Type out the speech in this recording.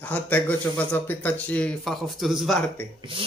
A tego trzeba zapytać fachowców z Warty.